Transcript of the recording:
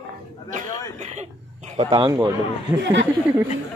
पतंग।